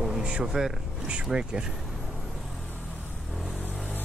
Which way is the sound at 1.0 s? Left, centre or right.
Centre.